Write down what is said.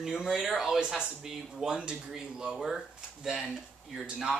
Numerator always has to be 1 degree lower than your denominator.